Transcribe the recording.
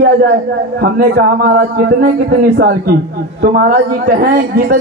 जाए। हमने कहा महाराज कितने कितनी साल की? तो महाराज जी कहें जितने।